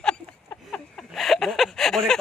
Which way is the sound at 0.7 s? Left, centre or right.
Centre.